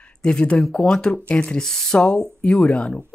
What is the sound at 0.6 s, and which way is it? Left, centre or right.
Speech, centre.